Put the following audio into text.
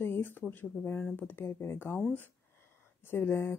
इस फोटोशूट में पहना बहुत प्यारे प्यारे गाउन्स जैसे ब्लैक।